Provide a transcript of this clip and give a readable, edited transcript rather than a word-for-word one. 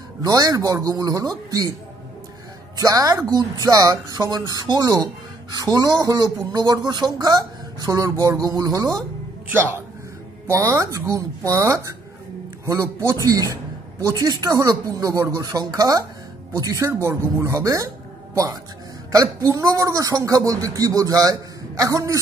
9-এর বর্গমূল হলো 3। 4 গুণ 4 সমান 16, 16 হলো পূর্ণবর্গ সংখ্যা, 16-র বর্গমূল হলো 4। 5 গুণ 5 হলো 25, 25টা হলো পূর্ণবর্গ সংখ্যা, 25-এর বর্গমূল হবে 5। তাহলে পূর্ণবর্গ সংখ্যা বলতে কি বোঝায়? এখন।